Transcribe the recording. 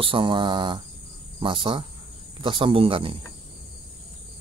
Sama massa, kita sambungkan ini.